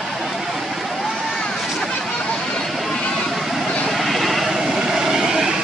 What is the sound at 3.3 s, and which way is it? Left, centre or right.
Vehicle, centre.